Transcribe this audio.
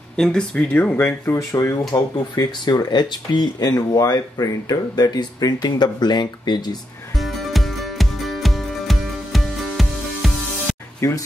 In this video, I'm going to show you how to fix your HP Envy printer that is printing the blank pages. You will